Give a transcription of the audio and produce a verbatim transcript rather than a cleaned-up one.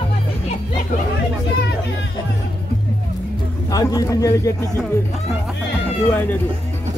I give you nearly get ticket. Do I do?